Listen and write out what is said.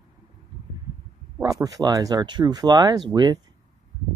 Robber flies are true flies with